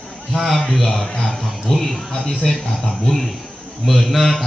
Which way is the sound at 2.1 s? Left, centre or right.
Left.